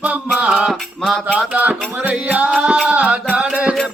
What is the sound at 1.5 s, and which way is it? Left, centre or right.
Music, right.